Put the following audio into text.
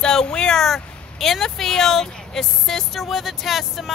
So we are in the field. It's Sister with a Testimony.